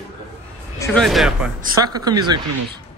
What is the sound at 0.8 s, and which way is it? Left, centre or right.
A man's voice, centre.